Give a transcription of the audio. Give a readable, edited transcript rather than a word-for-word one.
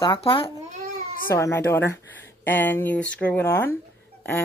Stockpot. Sorry, my daughter. And you screw it on.